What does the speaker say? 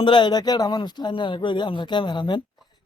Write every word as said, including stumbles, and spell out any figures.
বন্ধুরা, এটা কেডা মানুষ না কই আমরা ক্যামেরাম্যান।